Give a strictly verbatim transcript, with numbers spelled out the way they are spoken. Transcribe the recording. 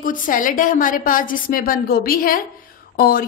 कुछ सैलड है हमारे पास जिसमें बंद गोभी है और।